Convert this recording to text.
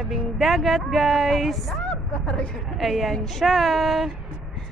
Tabing dagat, guys. Ayan siya.